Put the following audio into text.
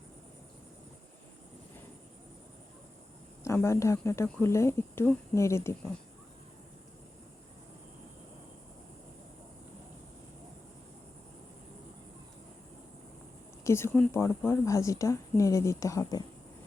আবার ঢাকনাটা খুলে একটু নেড়ে দিব। কিছুক্ষণ পর পর ভাজিটা নেড়ে দিতে হবে।